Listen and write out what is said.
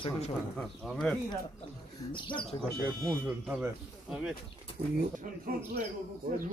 Ahmet. A ke pushën, Ahmet. Ahmet.